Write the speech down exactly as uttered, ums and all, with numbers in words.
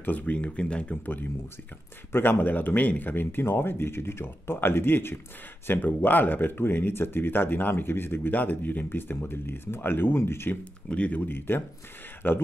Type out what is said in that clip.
Swing, quindi anche un po' di musica. Programma della domenica ventinove, dieci diciotto, alle dieci, sempre uguale, apertura e inizio attività dinamiche, visite guidate, giri in pista e modellismo. Alle undici, udite udite, raduno.